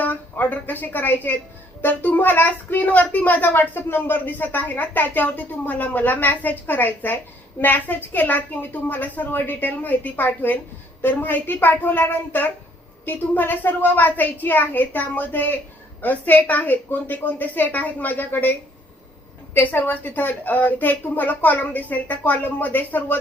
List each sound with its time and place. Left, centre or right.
0.0 s a woman's voice: left
19.5 s a child's voice: left